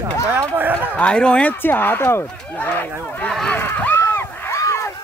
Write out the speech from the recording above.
આયરો હે જ છે, આ તો.